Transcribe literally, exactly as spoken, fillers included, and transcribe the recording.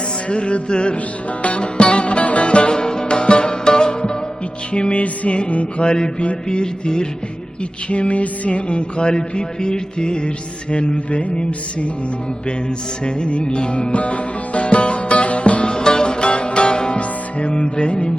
Sırdır. İkimizin kalbi birdir, ikimizin kalbi birdir. Sen benimsin, ben seninim. Sen benim.